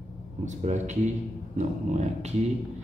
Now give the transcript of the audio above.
Vamos por aqui. Não, não é aqui.